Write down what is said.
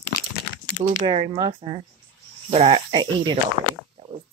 Blueberry muffin, but I ate it already. That was